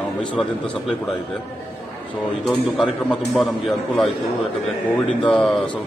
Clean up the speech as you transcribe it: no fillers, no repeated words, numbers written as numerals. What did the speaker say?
ಮೈಸೂರಾದ್ಯಂತ supply ಕೂಡ ಇದೆ. So ಇದೊಂದು ಕಾರ್ಯಕ್ರಮ ತುಂಬ ನಮಗೆ ಅನುಕೂಲ ಆಯಿತು. ಯಾಕಂದರೆ ಕೋವಿಡಿಂದ ಸ್ವಲ್ಪ.